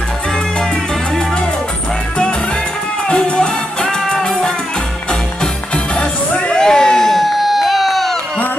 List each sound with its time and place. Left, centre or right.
3.1 s music: centre
5.9 s music: left
6.6 s crowd: centre